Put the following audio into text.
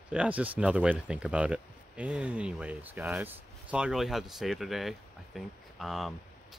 So yeah, it's just another way to think about it. Anyways, guys, that's all I really had to say today, I think.